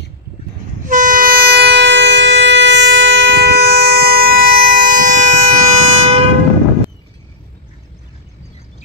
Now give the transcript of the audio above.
(no speech)